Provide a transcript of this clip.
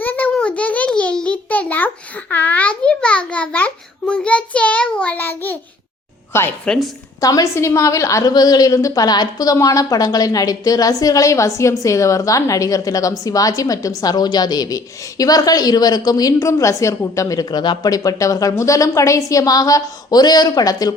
முதலில் எழுத்தெல்லாம் ஆதி பகவான் முகச்சே உலகு. ஹாய் ஃப்ரெண்ட்ஸ், தமிழ் சினிமாவில் 60களிலிருந்து பல அற்புதமான படங்களில் நடித்து ரசிகர்களை வசியம் செய்தவர்தான் நடிகர் திலகம் சிவாஜி மற்றும் சரோஜா தேவி. இவர்கள் இருவருக்கும் இன்றும் ரசிகர் கூட்டம் இருக்கிறது. அப்படிப்பட்டவர்கள் முதலும் கடைசியுமாக ஒரே ஒரு படத்தில்.